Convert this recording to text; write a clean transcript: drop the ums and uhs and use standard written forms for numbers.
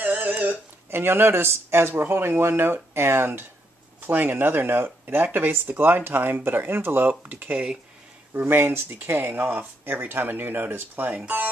And you'll notice as we're holding one note and playing another note, it activates the glide time, but our envelope decay remains decaying off every time a new note is playing.